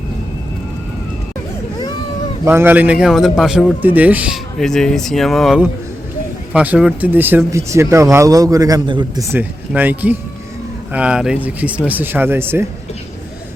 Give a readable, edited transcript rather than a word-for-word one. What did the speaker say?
বাঙালি নাকি আমাদের পার্শ্ববর্তী দেশ, এই যে এই সিনেমা হল, পার্শ্ববর্তী দেশের পিছিয়ে একটা ভাউ ভাউ করে কান্না করতেছে নাইকি। আর এই যে ক্রিসমাসে সাজাইছে।